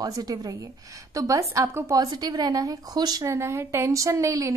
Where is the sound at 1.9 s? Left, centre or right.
Right.